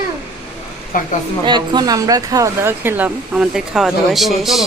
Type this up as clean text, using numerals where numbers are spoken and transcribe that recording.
এখন আমরা খাওয়া দাওয়া খেলাম, আমাদের খাওয়া দাওয়া শেষ।